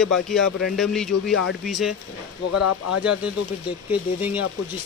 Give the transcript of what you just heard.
बाकी आप रैंडमली जो भी 8 पीस है वो अगर आप आ जाते हैं तो फिर देख के दे देंगे आपको जिस।